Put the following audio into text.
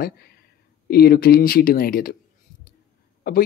ഈ ഒരു clean sheet നേടിയത്. അപ്പോൾ.